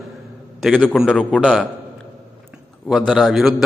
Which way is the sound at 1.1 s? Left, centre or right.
Centre.